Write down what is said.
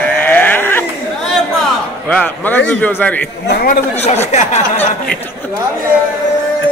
మగం చూపి ఒకసారి.